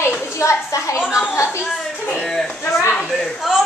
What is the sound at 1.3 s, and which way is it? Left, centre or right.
Speech, left.